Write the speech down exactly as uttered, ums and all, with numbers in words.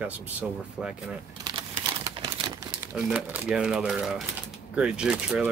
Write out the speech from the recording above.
Got some silver fleck in it. And again, another uh, great jig trailer.